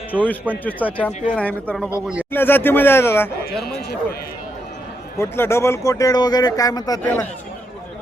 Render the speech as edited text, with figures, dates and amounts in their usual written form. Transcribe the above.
24-25चा champion आहे मित्रांनो, बघून घ्या. कुठल्या जातीमध्ये आहे दादा? German shepherd. कुठलं डबल कोटेड वगैरे काय म्हणतात त्याला?